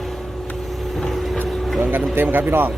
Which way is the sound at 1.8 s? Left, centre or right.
Right.